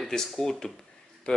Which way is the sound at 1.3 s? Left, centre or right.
Left.